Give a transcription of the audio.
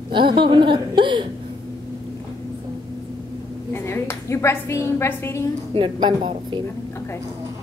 Oh no. And there you breastfeeding? No, I'm bottle feeding. Okay.